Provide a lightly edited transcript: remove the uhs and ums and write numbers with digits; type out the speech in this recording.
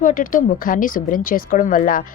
వాటర్తో ముఖాన్ని శుభ్రం చేసుకోవడం వల్ల